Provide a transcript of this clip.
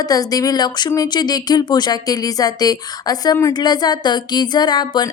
देवी लक्ष्मीची देखील पूजा केली जाते. असं म्हटलं जातं की जर आपण